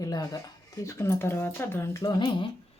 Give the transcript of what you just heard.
ఇలాగా తీసుకున్న తర్వాత దాంట్లోనే.